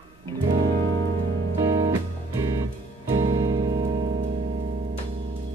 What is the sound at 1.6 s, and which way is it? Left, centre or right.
Music, centre.